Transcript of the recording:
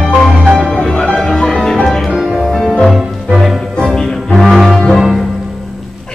Hij moet spieren.